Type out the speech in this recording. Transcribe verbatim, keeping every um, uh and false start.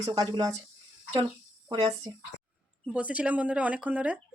সব কাজগুলো আছে, চলো পরে আসছি। বসেছিলাম বন্ধুরা অনেকক্ষণ ধরে।